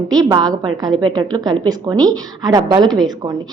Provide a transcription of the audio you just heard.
బాగా కలిపేటట్లు కలిపేసుకొని ఆ డబ్బాలోకి వేసుకోండి.